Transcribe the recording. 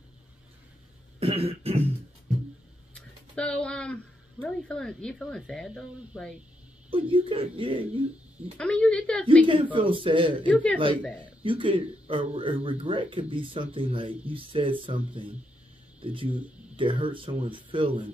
So, really feeling, you feeling sad though? Like, But you can, yeah, you. I mean, it does make you can feel sad. You can feel sad. You could, a regret could be something like you said something that hurt someone's feelings.